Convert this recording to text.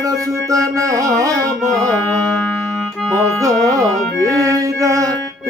సుతనామ Mahavir.